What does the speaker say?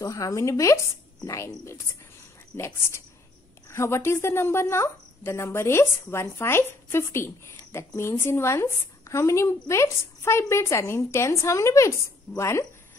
So how many bits? 9 bits. Next, what is the number now? The number is 1 5 15. That means in ones, how many bits? 5 bits. And in tens, how many bits? 1.